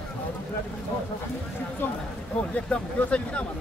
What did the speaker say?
हो, एकदम। त्यो चाहिँ किन?